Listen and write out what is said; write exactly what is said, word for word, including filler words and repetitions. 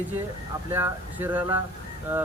जे आपल्या शरीराला.